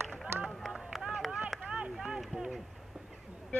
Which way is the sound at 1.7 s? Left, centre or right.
Right.